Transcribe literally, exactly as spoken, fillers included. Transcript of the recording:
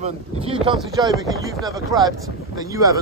If you come to Joburg and you've never crabbed, then you haven't.